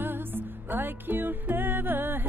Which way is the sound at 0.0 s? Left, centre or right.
Right.